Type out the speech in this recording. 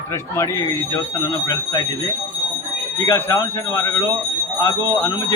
Trust ಮಾಡಿ ಈ ದೇವಸ್ಥಾನನ ಬೆಳೆಸ್ತಾ ಇದ್ದೀವಿ. ಈಗ ಶ್ರಾವಣ ಶನಿವಾರಗಳು ಹಾಗೂ ಹನುಮ.